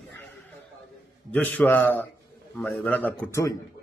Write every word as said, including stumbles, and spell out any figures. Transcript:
Joshua, my brother Kutuny.